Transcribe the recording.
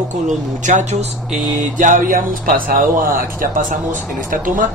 Con los muchachos, ya habíamos pasado a, aquí ya pasamos en esta toma.